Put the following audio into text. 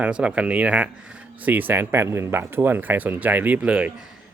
สำหรับคันนี้นะฮะ 480,000 บาทถ้วน ใครสนใจรีบเลย